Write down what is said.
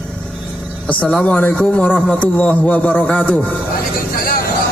Assalamualaikum warahmatullahi wabarakatuh.